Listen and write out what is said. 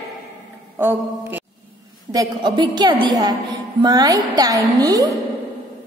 Okay, देखो अभी क्या दिया है, my tiny.